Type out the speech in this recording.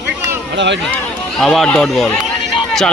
আবার dot ball. 4।